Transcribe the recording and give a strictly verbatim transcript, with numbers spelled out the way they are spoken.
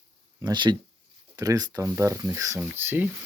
Значить, три стандартних самці.